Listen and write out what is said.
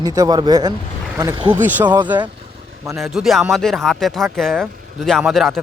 নিতে পারবেন, মানে খুবই সহজে। মানে যদি আমাদের হাতে থাকে, যদি আমাদের হাতে।